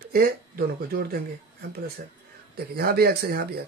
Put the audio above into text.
ए, दोनों को जोड़ देंगे m plus n। देखिए यहाँ भी x है, यहाँ भी x।